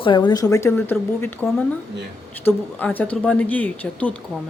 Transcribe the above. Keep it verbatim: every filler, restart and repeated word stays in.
Слухай, вони що, витягли трубу від комина? Ні. Чи то бу- А ця труба не діюча, тут комин.